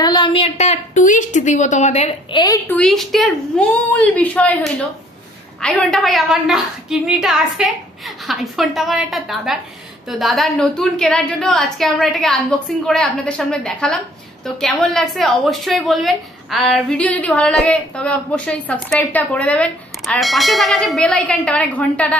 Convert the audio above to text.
তাহলে আমি একটা টুইস্ট দিব তোমাদের। এই টুইস্টের মূল বিষয় হইলো আইফোনটা ভাই আমার না, কিডনিটা আছে, আইফোনটা আমার একটা দাদার। তো দাদার নতুন কেনার জন্য আজকে আমরা এটাকে আনবক্সিং করে আপনাদের সামনে দেখালাম। তো কেমন লাগছে অবশ্যই বলবেন, আর ভিডিও যদি ভালো লাগে তবে অবশ্যই সাবস্ক্রাইবটা করে দেবেন, আর পাশে থাকা যে বেল আইকনটা মানে ঘন্টাটা।